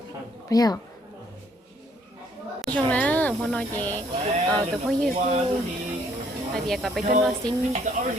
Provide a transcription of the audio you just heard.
Bây giờ xong đó hôm nay chị tụi phong như cô tại vì có bây giờ nó xin.